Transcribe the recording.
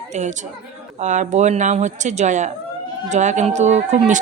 হয়েছে। আর বউয়ের নাম হচ্ছে জয়া। জয়া কিন্তু খুব মিষ্টি।